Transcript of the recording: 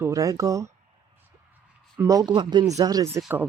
Którego mogłabym zaryzykować.